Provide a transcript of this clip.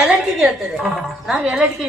ಎಲ್ಲಡಿಕೆಗೆ ಹೇಳ್ತದೆ. ನಾವು ಎಲ್ಲಡಿಕೆ.